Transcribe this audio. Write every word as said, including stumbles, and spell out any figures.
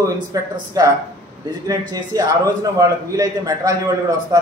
ఇన్స్పెక్టర్స్గా designate చేసి ఆ రోజున వాళ్ళకి వీలైతే మెట్రాలజీ వాళ్ళు కూడా వస్తారు.